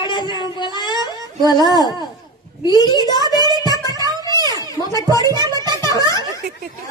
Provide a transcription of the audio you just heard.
બોલા. બોલો. बीड़ी दो, बीड़ी तब बताऊं मैं। મફત થોડી ના બતાતા. હા.